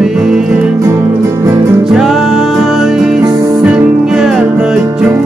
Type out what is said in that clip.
Cha ơi, xin nghe lời chúng.